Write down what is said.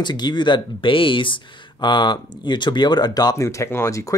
To give you that base to be able to adopt new technology quickly.